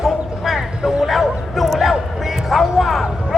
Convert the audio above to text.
ทุกแม่ดูแล้วดูแล้วมีเขาว่า